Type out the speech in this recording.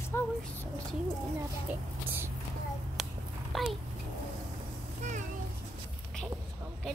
Flowers, so I'll see you in a bit. Bye. Bye. Okay, so I'm gonna.